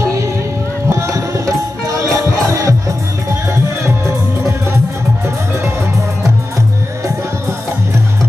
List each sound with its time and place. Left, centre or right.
0.0 s music: right
0.8 s tabla: right
2.0 s music: right